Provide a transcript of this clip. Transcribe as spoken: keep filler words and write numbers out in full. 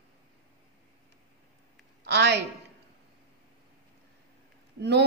I. No.